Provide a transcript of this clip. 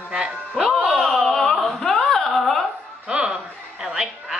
That. Oh, I like that.